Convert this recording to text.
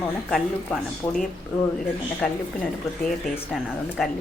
പോകുന്ന കല്ലുപ്പാണ്. പൊടി ഇടുന്നില്ല. കല്ലുപ്പിനൊരു പ്രത്യേക ടേസ്റ്റാണ്. അതുകൊണ്ട്.